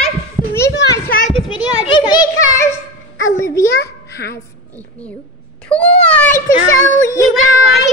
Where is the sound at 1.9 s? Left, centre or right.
Centre.